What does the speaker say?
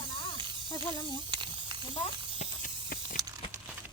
ให้พ่อแล้วมั้ย เห็นไหม